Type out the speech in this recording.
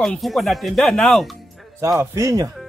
Kwa mfuko natembea nao. Sawa, finya.